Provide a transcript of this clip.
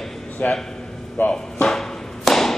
Set, go.